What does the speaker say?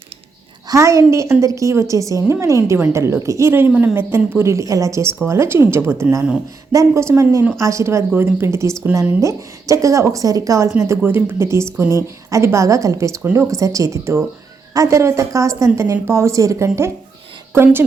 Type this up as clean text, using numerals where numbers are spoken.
Hi అండి అందరికీ, వచ్చేసేయండి మన ఇంటి వంటల్లోకి. ఈరోజు మనం మెత్తని పూరీలు ఎలా చేసుకోవాలో చూపించబోతున్నాను. దానికోసమని నేను ఆశీర్వాద్ గోధుమ పిండి తీసుకున్నానండి. చక్కగా ఒకసారి కావాల్సినంత గోధుమ పిండి తీసుకొని అది బాగా కలిపేసుకోండి ఒకసారి చేతితో. ఆ తర్వాత కాస్తంత నేను పావు సేరు కంటే కొంచెం